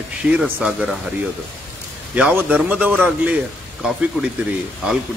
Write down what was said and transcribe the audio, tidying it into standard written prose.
ಕ್ಷೀರಸಾಗರ ಹರಿಯೋದು. ಯಾವ ಧರ್ಮದವರಾಗ್ಲಿ ಕಾಫಿ ಕುಡಿತೀರಿ, ಹಾಲು ಕುಡಿ.